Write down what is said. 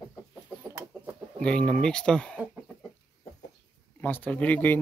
Gayna mix ta. Master biri gayna.